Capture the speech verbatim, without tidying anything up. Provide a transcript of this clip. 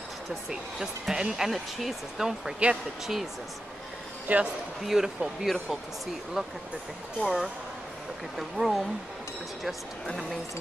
To see. Just and, and the cheeses, don't forget the cheeses. Just beautiful, beautiful to see. Look at the decor, look at the room. It's just an amazing.